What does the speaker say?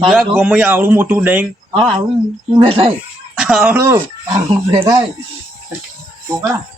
યાર ગોમય આવડું મોટું ડેંગ. હા, આવું તું થાય. આવડું. આવું થાય છોકરા.